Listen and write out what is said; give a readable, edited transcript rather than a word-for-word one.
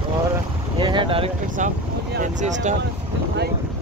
और ये है डायरेक्टर साहब NC star.